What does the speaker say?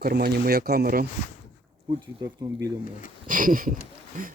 Кармані моя камера. Пульт від автомобіля мого.